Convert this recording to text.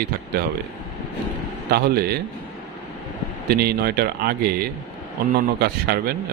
থাকতে হবে। তাহলে তিনি 9টার আগে অন্যান্য কাজ সারবেন।